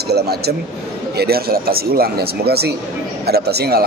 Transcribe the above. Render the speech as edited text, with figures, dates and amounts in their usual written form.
Segala macem, ya dia harus adaptasi ulang dan semoga sih adaptasinya nggak.